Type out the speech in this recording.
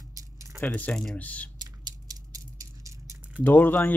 Pelesengimiz. Doğrudan.